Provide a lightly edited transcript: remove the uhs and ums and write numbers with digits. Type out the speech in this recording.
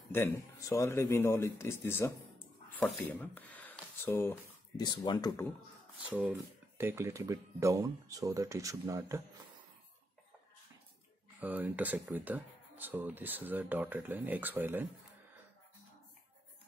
Then so already we know it is this a 40 mm. So this 1 to 2, so take a little bit down so that it should not intersect with the, so this is a dotted line, XY line.